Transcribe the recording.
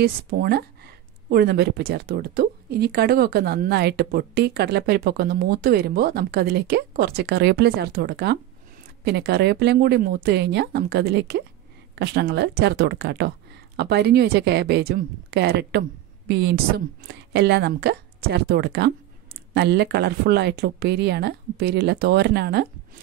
Spoon ഉഴുന്നപ്പരിപ്പ് ചേർത്ത് കൊടുത്തു. ഇനി കടുകൊക്കെ നന്നായിട്ട് പൊട്ടി കടലപ്പരിപ്പൊക്കെ ഒന്ന് മൂത്ത് വരുമ്പോൾ നമുക്കതിലേക്ക് കുറച്ച് കറിവേപ്പില ചേർത്ത് കൊടുക്കാം. പിന്നെ കറിവേപ്പിലയും കൂടി മൂത്ത് കഴിഞ്ഞാൽ നമുക്കതിലേക്ക് കഷ്ണങ്ങൾ ചേർത്ത് കൊടുക്കാം കേട്ടോ. അപ്പോൾ അരിഞ്ഞു വെച്ച കാബേജും ക്യാരറ്റും ബീൻസും എല്ലാം നമുക്ക് ചേർത്ത് കൊടുക്കാം. നല്ല കളർഫുള്ളായിട്ടുള്ള ഉപ്പേരിയാണ്, ഉപ്പേരിയല്ല തോരനാണ്.